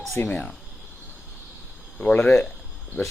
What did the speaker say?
എക്സിമയാണ്. വളരെ.